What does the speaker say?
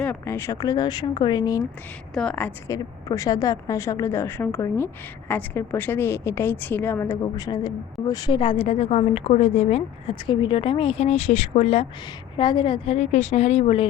আপনারা সকলে দর্শন করে নিন। তো আজকের প্রসাদও আপনারা সকলে দর্শন করে নিন। আজকের প্রসাদ এটাই ছিল আমাদের গোপুসোনাদের। অবশ্যই রাধে রাধে কমেন্ট করে দেবেন। আজকের ভিডিওটা আমি এখানেই শেষ করলাম। রাধে রাধে, হরে কৃষ্ণ হরি বলে।